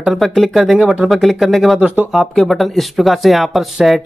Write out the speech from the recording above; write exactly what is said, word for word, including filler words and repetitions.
Button पर click कर देंगे। बटन पर क्लिक करने के बाद दोस्तों आपके बटन इस प्रकार से यहाँ पर सेट।